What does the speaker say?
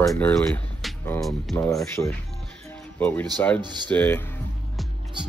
Bright and early, not actually, but we decided to stay. It's